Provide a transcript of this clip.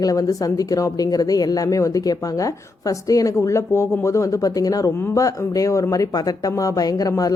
வந்து சந்திக்கிறோம் அப்படிங்கிறது எல்லாமே வந்து கேட்பாங்க. ஃபஸ்ட்டு எனக்கு உள்ளே போகும்போது வந்து பார்த்திங்கன்னா ரொம்ப அப்படியே ஒரு மாதிரி பதட்டமாக பயங்கரமாக.